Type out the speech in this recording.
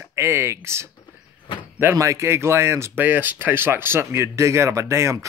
Eggs. That'll make Eggland's Best taste like something you dig out of a damn